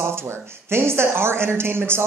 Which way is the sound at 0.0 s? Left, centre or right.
Right.